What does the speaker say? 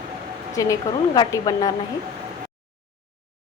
जेणेकरून गाठी बनणार नाही.